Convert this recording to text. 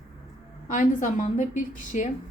Aynı zamanda bir kişiye